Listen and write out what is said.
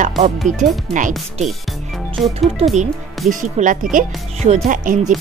অফবিটে night stay. চতুর্থ দিন ঋষিখোলা থেকে সোজা এনজেপি।